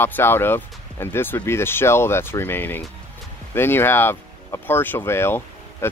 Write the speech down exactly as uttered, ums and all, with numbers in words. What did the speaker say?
Out of, and this would be the shell that's remaining. Then you have a partial veil.